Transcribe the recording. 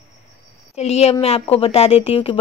चलिए अब मैं आपको बता देती हूँ कि।